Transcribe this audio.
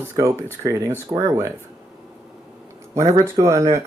Oscilloscope, it's creating a square wave. Whenever it's going